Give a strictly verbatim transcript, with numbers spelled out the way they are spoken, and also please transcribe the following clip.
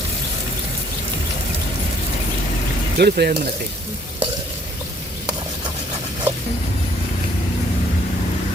ಈರುಳ್ಳಿ ಫ್ರೈ ಆದ್ಮೇಲೆ ಹಾಕಿ.